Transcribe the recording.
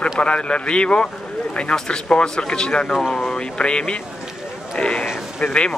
Preparare l'arrivo, ai nostri sponsor che ci danno i premi e vedremo.